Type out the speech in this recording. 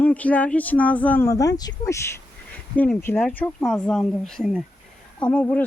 Benimkiler hiç nazlanmadan çıkmış. Benimkiler çok nazlandı bu sene. Ama burası